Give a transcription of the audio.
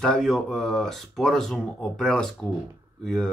Stavio sporazum o prelasku.